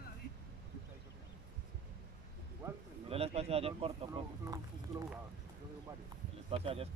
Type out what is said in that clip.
Mira, el espacio allá es corto, profe. El espacio allá es